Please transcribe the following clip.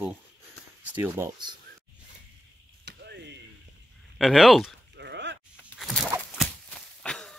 Steel bolts. It held. All right.